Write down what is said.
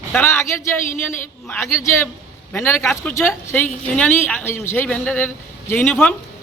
তারা আগের যে ইউনিয়নে, আগের যে ভেন্ডারে কাজ করছে, সেই ইউনিয়নই, সেই ভেন্ডারের যে ইউনিফর্ম।